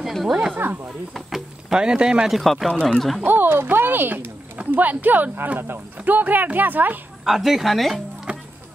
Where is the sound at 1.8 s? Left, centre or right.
Centre.